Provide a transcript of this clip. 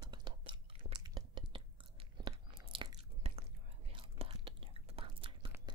Revealed that during the past 3 months.